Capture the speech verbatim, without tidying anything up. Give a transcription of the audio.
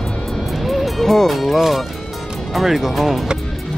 Oh Lord, I'm ready to go home.